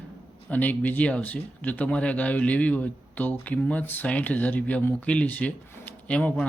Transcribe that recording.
અને એક બીજી આવશે. જો તમારે આ ગાયો લેવી હોય તો કિંમત 60,000 રૂપિયા મૂકેલી છે. એમાં પણ.